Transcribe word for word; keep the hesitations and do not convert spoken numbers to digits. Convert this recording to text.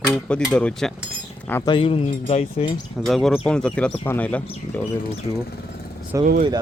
खूप कधी दररोजच्या. आता इडून जायचं आहे, जगवर पाहून जातील आता पाणायला. देवा रोटरी हो सगळं होईल.